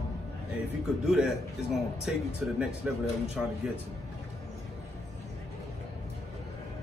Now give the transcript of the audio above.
And if you could do that, it's gonna take you to the next level that we're trying to get to.